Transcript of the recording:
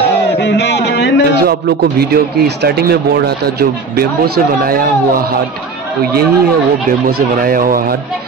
मैं जो आप लोग को वीडियो की स्टार्टिंग में बोल रहा था जो बेम्बो से बनाया हुआ हट, तो यही है वो बेम्बो से बनाया हुआ हट।